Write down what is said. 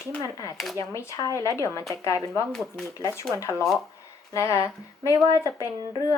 ที่มันอาจจะยังไม่ใช่แล้วเดี๋ยวมันจะกลายเป็นว่าหงุดหงิดและชวนทะเลาะนะคะไม่ว่าจะเป็นเรื่อง